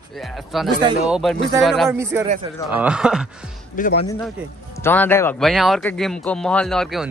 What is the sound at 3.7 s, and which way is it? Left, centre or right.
Speech, left.